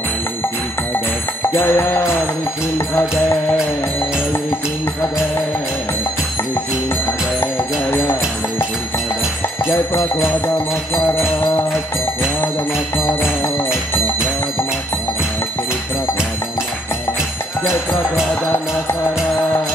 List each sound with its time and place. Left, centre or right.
1.4 s music: left
7.9 s music: left
12.9 s music: left